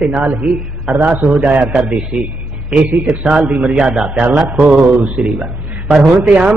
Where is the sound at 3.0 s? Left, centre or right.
Right.